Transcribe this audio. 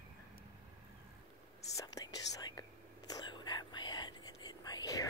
Something just like flew at my head and in my ear.